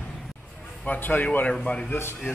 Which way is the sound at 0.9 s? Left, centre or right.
Left.